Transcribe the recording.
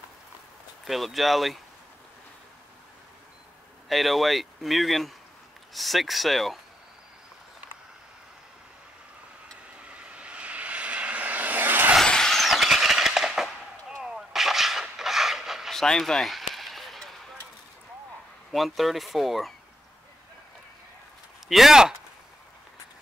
Philip Jolly, 808 Mugen, 6 cell. Same thing. 134. Yeah!